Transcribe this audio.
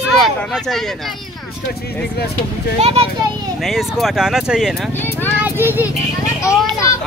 इसको हटाना चाहिए ना। इसका चीज निकला, इसको पूछे। नहीं, इसको हटाना चाहिए ना। हाँ, जी, जी।